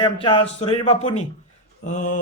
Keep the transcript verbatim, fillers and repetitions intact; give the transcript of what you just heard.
आमच्या सुरेश बापूंनी. अं,